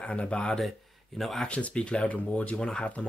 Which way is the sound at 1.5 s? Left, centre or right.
Left.